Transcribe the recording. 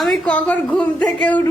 আমি কখন ঘুম থেকে উঠবো?